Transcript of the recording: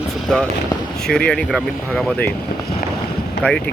सुद्धा शहरी आणि ग्रामीण भागामध्ये काही ठिकाणी.